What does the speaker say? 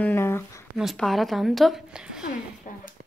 Non spara tanto. Come non spara?